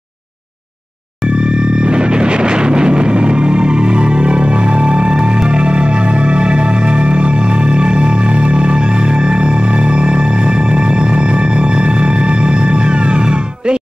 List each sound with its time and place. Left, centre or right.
1.8 s music: right